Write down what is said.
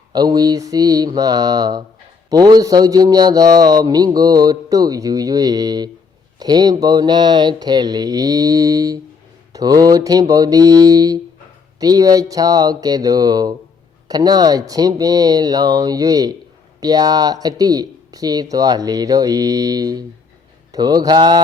အဝီစိမှ ပိုးစုတ်ကျူးများသော မီးကို တို့ယူ၍ ထင်းပုံ၌ ထည့်လေ၏။ ထိုထင်းပုံသည် သစ်ရွက်ခြောက်ကဲ့သို့ ခဏချင်းပင်လောင်၍ ပြာအတိဖြစ်သွားလေတော့၏။ ထိုအခါ